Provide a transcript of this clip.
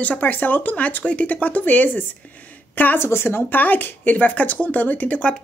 Já parcela automática 84 vezes. Caso você não pague, ele vai ficar descontando 84